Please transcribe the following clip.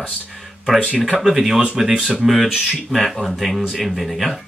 But I've seen a couple of videos where they've submerged sheet metal and things in vinegar.